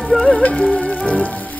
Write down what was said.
Gördüm.